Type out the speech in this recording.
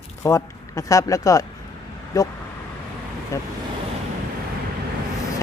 ถอดนะครับ แล้วก็ ยก นะครับ